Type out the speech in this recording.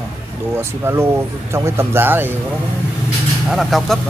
Đồ Shimano trong cái tầm giá này nó cũng khá là cao cấp.